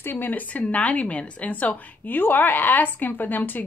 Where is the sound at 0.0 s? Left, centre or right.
Left.